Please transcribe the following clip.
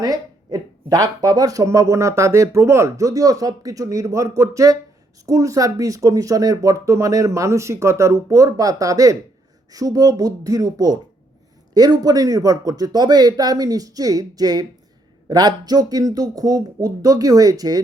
ডাক পাবার সম্ভাবনা তাদের প্রবল। যদিও সব কিছু নির্ভর করছে স্কুল সার্ভিস কমিশনের বর্তমানের মানসিকতার উপর বা তাদের শুভ বুদ্ধির উপর, এর উপরে নির্ভর করছে। তবে এটা আমি নিশ্চিত যে রাজ্য কিন্তু খুব উদ্যোগী হয়েছে।